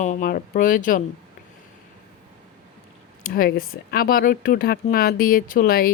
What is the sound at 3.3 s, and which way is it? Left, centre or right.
Speech, left.